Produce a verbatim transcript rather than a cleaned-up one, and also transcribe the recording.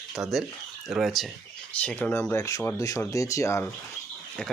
তাদের রয়েছে। সে কারণে আমরা একশো ওয়াট দুইশো ওয়াট দিয়েছি। আর।